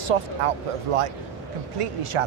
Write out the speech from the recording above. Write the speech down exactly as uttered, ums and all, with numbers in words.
Soft output of light, completely shadow.